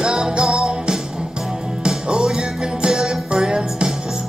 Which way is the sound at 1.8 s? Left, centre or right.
Right.